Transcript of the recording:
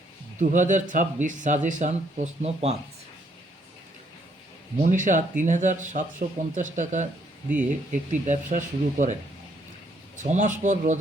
2026 suggestion প্রশ্ন 5। মনীষা 3750 টাকা দিয়ে একটি ব্যবসা শুরু করেন। 6 মাস পর।